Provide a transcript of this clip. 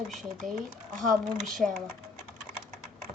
Bir şey değil. Aha, bu bir şey ama.